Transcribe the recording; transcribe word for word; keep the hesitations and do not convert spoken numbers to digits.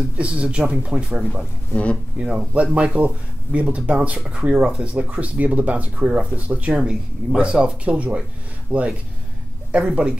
This is a jumping point for everybody. Mm-hmm. You know, let Michael be able to bounce a career off this. Let Chris be able to bounce a career off this. Let Jeremy, myself, Killjoy, like everybody.